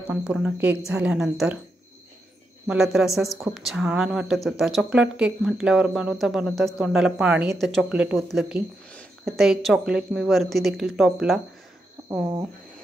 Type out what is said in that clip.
पण पूर्ण केक झाल्यानंतर मला तर असंच खूप छान वाटत होता. चॉकलेट केक म्हटल्यावर बनवता बनवताच तोंडाला पाणी येतं चॉकलेट ओतलं की. आता हे चॉकलेट मी वरती देखील टॉपला.